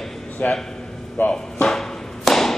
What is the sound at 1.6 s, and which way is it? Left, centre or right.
Tap, centre.